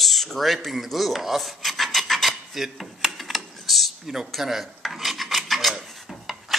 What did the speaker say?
Scraping the glue off, it, you know, kind of.